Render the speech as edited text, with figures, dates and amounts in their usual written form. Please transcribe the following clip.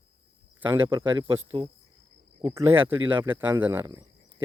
चांगल्या प्रकारे पचतो, कुठल्याही आतडीला आपल्या ताण जाणार नाही.